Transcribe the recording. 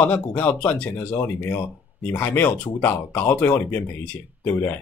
那股票赚钱的时候你还没有出道，搞到最后你变赔钱，对不对？